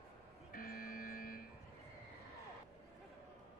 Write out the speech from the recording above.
(no speech)